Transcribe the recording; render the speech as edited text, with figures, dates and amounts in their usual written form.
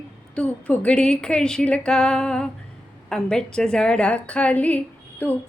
तू फुगडी खेळशील का? आंब्याच्या झाडाखाली तू.